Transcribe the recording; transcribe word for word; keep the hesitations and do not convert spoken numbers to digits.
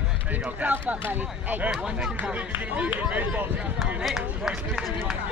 Keep yourself up, buddy. Hey, one, two,